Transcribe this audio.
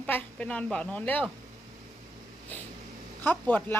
ไปนอนเบาะโน้นเร็ว เขาปวดหลัง